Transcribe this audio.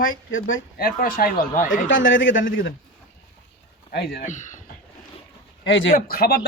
ভাই রিয়াদ ভাই? এরপরে সাইওয়াল ভাই। একটু টান দেন, এদিকে দেন, এদিকে দেন। এই যে দেখেন। এই যে খাবার।